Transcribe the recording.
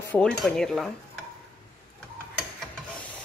Fold பண்ணிடலாம்.